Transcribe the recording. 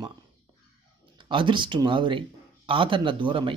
అదృష్టం ఆవిరై, ఆదరణ దూరమై.